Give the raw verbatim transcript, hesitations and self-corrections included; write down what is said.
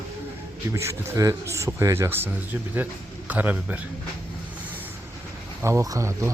Bir buçuk litre su koyacaksınız diyor. Bir de karabiber. Avokado.